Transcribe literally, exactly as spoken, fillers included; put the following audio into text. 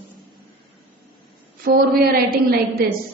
four we are writing like this.